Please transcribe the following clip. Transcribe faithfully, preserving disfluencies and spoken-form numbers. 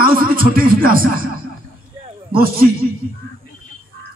ମାଉସୀ ଛୋଟେଇ ଛୋଟେଇ ଆସିଲା, ବସିଛି।